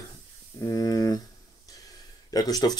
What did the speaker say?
Jakoś to.